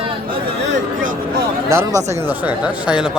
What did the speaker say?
দারুণ বাচ্চা কিন্তু দর্শক একটা সাইয়াল।